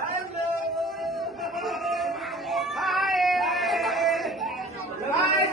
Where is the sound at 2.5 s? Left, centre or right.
Centre.